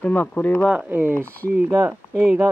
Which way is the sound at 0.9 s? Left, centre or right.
Right.